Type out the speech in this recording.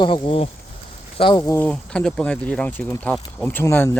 하고 싸우고 탄저병 애들이랑 지금 다 엄청난.